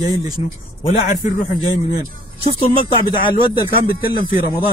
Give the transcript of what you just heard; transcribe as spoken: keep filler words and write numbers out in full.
جايين لشنو ولا عارفين روحهم جايين من وين. شفتوا المقطع بتاع الود اللي كان بيتكلم في رمضان؟